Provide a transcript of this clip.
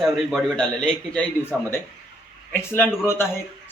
Average body weight आलेलं आहे 41 दिवसामध्ये. एक्सलंट ग्रोथ आहे.